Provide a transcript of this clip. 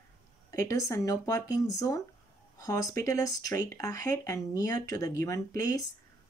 It is a no parking zone. Hospital is straight ahead and near to the given place.